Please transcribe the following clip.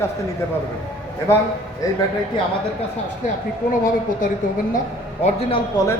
কাছ থেকে নিতে পারবেন। এবং এই ব্যাটারিটি আমাদের কাছে আসলে আপনি কোনোভাবে প্রতারিত হবেন না। অরিজিনাল পলের।